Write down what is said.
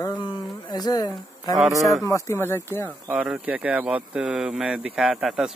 ऐसे फैमिली के साथ मस्ती मजाक किया। और क्या क्या बहुत मैं दिखाया टाटा।